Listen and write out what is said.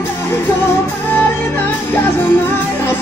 止まりなんかじゃない。